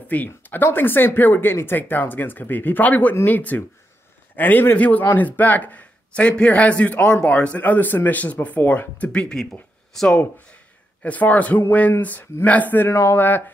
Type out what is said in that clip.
Feet. I don't think St. Pierre would get any takedowns against Khabib. He probably wouldn't need to. And even if he was on his back, St. Pierre has used armbars and other submissions before to beat people. So, as far as who wins, method and all that,